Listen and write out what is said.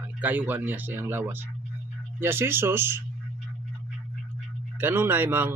Kayuhan niya sa iyang lawas. Nya si Jesus kanunay mang.